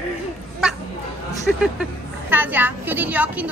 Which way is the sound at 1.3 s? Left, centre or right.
Centre.